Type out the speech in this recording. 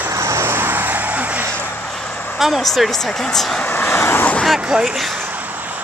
Okay. Almost 30 seconds. Not quite.